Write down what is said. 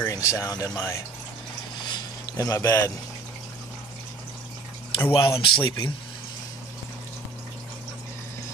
Sound in my bed or while I'm sleeping.